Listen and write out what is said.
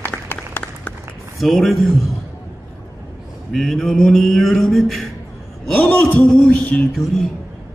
それでは水面に揺らめくあまたの光。